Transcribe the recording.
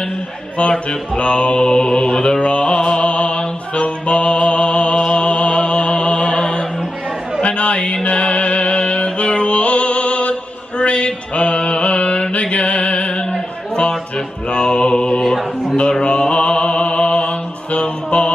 For to plough the rocks of Bawn, and I never would return again for to plough the rocks of Bawn.